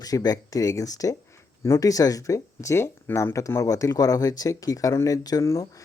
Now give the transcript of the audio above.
সেই ব্যক্তির এগেনস্টে নোটিশ আসবে যে নামটা তোমার বাতিল করা হয়েছে, কী কারণের জন্য।